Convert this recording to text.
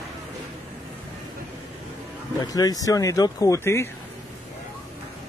Fait que là, ici, on est de l'autre côté.